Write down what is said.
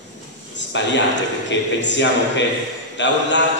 Sbagliate, perché pensiamo che da un lato